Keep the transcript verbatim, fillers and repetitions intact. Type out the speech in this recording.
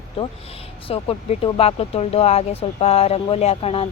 So ಕೊಟ್ಬಿಟ್ಟು ಬಾಗಿಲು ತೊಳೆದು ಹಾಗೆ ಸ್ವಲ್ಪ ರಂಗೋಲಿ ಹಾಕೋಣ.